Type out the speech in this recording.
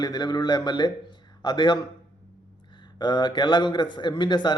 നിലവിലുള്ള MLA, അദ്ദേഹം കേരള കോൺഗ്രസ് എമ്മിന്റെ.